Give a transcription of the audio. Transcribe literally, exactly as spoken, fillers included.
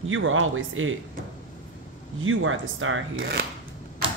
You were always it. You are the star here.